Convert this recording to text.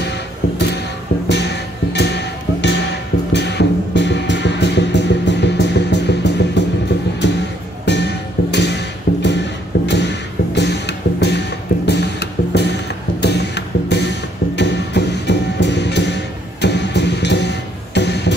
(no speech)